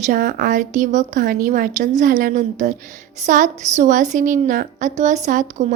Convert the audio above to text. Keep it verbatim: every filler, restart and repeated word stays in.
पूजा, आरती व कहाणी वाचन झाल्यानंतर सात सुवासिनींना अथवा सात कुमार.